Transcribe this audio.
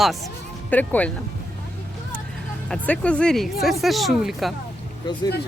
Клас. Прикольно. А це козиріг, це Сашулька. Козирі.